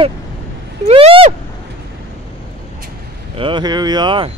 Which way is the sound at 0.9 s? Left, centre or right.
Right.